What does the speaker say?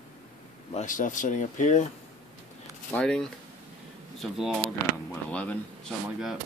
My stuff sitting up here. Lighting. It's a vlog, what, 11? Something like that.